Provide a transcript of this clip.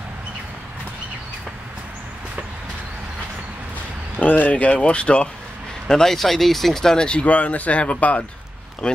Oh, there we go, washed off. Now they say these things don't actually grow unless they have a bud.